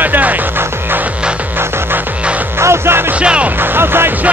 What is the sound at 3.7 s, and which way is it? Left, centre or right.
Music, right.